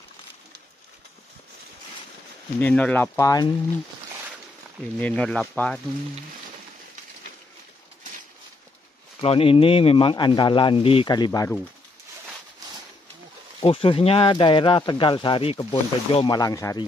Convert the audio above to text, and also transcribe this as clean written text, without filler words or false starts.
Ini 08, ini 08. Klon ini memang andalan di Kalibaru, khususnya daerah Tegal Sari, Kebon Rejo, Malang Sari.